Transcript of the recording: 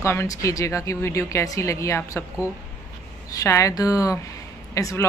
Comments कीजिएगा कि video कैसी लगी आप सबको। शायद इस व्लॉग।